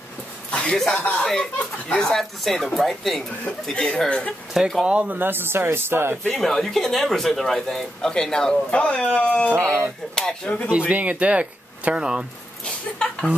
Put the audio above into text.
You just have to say the right thing to get her. Take all the necessary steps. Female, you can't ever say the right thing. Okay, now. Hello. And action. He's being a dick. Turn on.